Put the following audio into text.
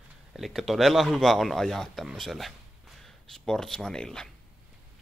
Eli todella hyvä on ajaa tämmöisellä Sportsmanilla.